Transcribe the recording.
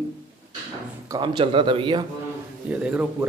काम चल रहा था भैया, ये देख रहे हो पूरा।